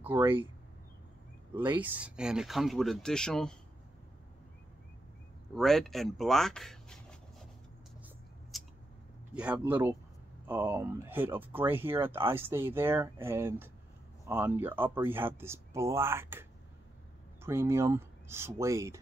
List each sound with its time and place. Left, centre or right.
0.0 s speech: centre
1.5 s speech: centre
1.8 s speech: centre
5.5 s speech: centre
8.5 s scissors: centre
9.3 s speech: centre